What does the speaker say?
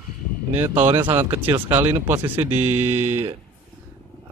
Ini towernya sangat kecil sekali. Ini posisi di